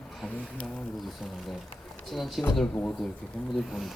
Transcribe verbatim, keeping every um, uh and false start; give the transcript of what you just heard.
가는구나 이러고 있었는데 친한 친구들 보고 또 이렇게 팬분들 보니까.